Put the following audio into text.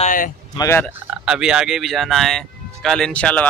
है, मगर अभी आगे भी जाना है। कल इंशाल्लाह।